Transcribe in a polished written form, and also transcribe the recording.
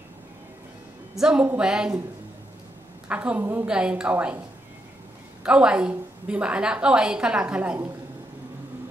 Zan muku bayani akan mugayen ƙawaye. Ƙawaye bi ma'ana ƙawaye kala-kala ne.